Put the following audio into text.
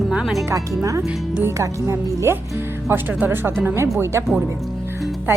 মা মানে কাকিমা, দুই কাকিমা মিলে অষ্টোত্তর শতনামের বইটা পড়বে। তাই।